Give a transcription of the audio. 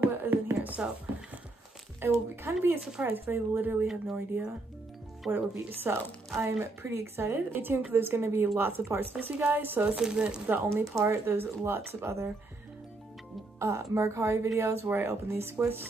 What is in here? So it will kind of be a surprise because I literally have no idea what it would be. So I'm pretty excited. Stay tuned because there's going to be lots of parts to this, you guys. So this isn't the only part. There's lots of other Mercari videos where I open these squish.